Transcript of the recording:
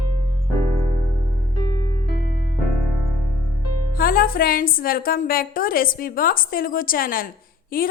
Hello friends, welcome back to recipe box Telugu channel. ఈ